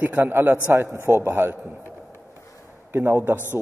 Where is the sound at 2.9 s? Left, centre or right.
Right.